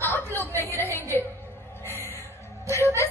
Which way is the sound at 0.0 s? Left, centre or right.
Left.